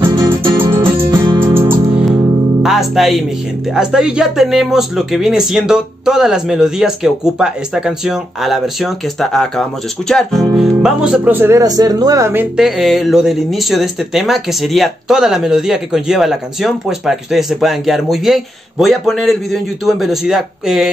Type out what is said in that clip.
Hasta ahí, mi gente. Hasta ahí ya tenemos lo que viene siendo todas las melodías que ocupa esta canción a la versión que acabamos de escuchar. Vamos a proceder a hacer nuevamente lo del inicio de este tema, que sería toda la melodía que conlleva la canción, pues para que ustedes se puedan guiar muy bien. Voy a poner el video en YouTube en velocidad.